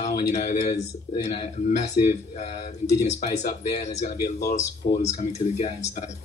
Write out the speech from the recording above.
Darwin, you know, there's, you know, a massive Indigenous base up there, and there's going to be a lot of supporters coming to the game. So.